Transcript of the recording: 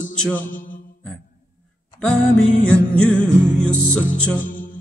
Such a. 네. By me and you, you're such a.